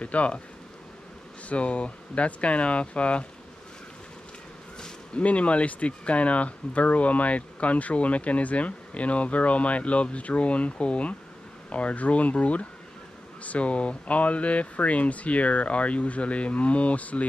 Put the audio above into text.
It off. So that's kind of a minimalistic kind of Varroa mite control mechanism. You know, Varroa mite loves drone comb or drone brood. So all the frames here are usually mostly